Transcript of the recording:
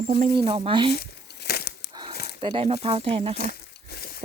เพราะไม่มีหน่อไม้ แต่ได้มะพร้าวแทนนะคะ